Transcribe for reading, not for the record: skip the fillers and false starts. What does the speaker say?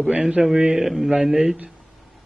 Op NCW Lineage.